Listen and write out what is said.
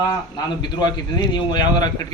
ನಾನು ಬಿದಿರು ಹಾಕಿದ್ದೀನಿ, ನೀವು ಯಾವ್ದಾರ ಕಟ್ಟಿಗೆ.